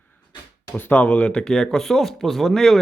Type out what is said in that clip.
Поставили такий EcoSoft, позвонили.